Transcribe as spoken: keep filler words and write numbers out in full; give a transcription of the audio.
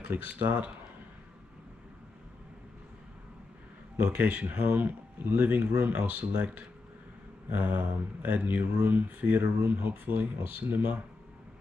Click start. Location home, living room, I'll select um, add new room, theater room hopefully, or cinema.